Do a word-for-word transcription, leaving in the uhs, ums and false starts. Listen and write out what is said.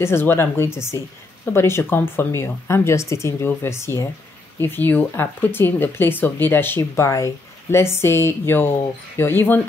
This is what I'm going to say. Nobody should come for me. I'm just stating the obvious here. If you are put in the place of leadership by, let's say, you're, you're even